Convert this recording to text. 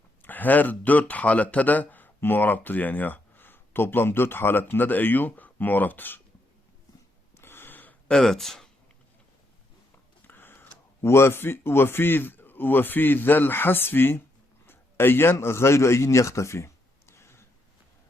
Her dört halette de mu'raptır yani ya. Toplam dört haletinde de eyyu mu'raptır. Evet. Ve fi zel hasfi eyyen gayru eyyin yaktafi.